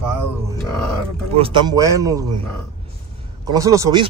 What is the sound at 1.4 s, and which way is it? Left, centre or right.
Speech, centre.